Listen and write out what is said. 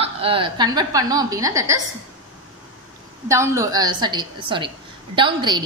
Convert பண்ணோம் அப்படின்னா that is downgrading.